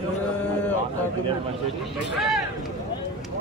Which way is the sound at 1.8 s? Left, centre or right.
Centre.